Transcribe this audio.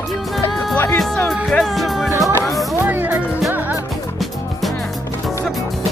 Why are you so aggressive with it? Shut up.